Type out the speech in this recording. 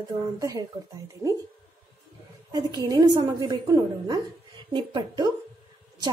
ಅಂತ ಹೇಳ್ಕೊಡ್ತಾ ಇದ್ದೀನಿ. ಅದಕ್ಕೆ ಏನೇನು ಸಾಮಗ್ರಿ ಬೇಕು ನೋಡೋಣ. ನಿಪ್ಪಟ್ಟು.